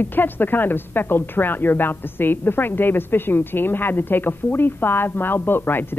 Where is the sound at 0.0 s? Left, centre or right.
Left.